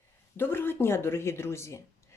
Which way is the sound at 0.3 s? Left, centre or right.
Left.